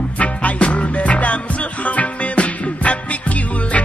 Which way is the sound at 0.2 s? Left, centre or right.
Left.